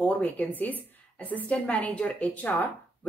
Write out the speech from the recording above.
4 vacancies. Assistant Manager HR.